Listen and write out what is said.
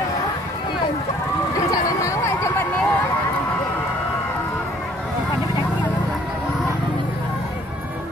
Rancak bana awak, rancak bana.